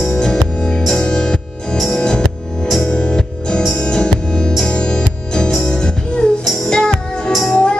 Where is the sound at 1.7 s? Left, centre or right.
Centre.